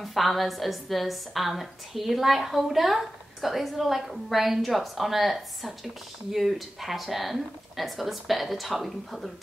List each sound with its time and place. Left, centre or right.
0.0 s a woman's voice: centre